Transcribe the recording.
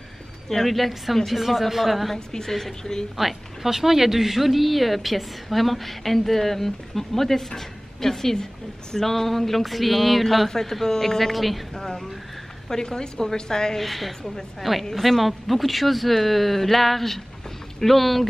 I really like some pieces Yes, a lot of nice pieces actually. Ouais, franchement, il y a de jolies pièces, vraiment, and modest pieces, long, long sleeve, Long, comfortable. Exactly. What do you call this? Oversized. Yes, oversized. Ouais, vraiment, beaucoup de choses larges, longues.